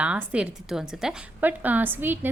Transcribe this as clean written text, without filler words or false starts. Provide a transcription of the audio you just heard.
ಜಾಸ್ತಿ ಇರ್ತಿತ್ತು ಅನಿಸುತ್ತೆ. But sweetness.